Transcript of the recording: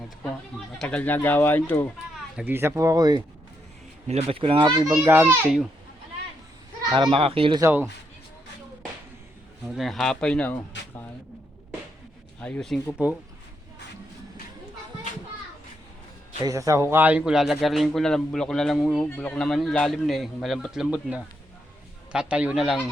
Ito po, matagal na gawain to. Nag-isa po ako eh. Nilabas ko lang nga po ibang gamit kayo. Para makakilos ako. Okay, hapay na oh. Ayusin ko po. Kaysa sa hukayin ko, lalagarin ko na lang, bulok na lang, bulok naman ilalim na eh. Malambot-lambot na. Tatayo na lang.